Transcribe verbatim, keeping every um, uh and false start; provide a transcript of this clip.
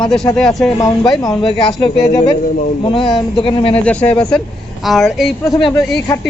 আমাদের সাথে আছে মামুন ভাই, মামুন ভাইকে আসলেও পেয়ে যাবেন, মনে হয় দোকানের ম্যানেজার সাহেব আছেন। আর এই প্রথমে আমরা এই খাটটি।